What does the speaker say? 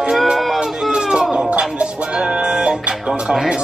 All my niggas tough, don't come this way. Don't come this.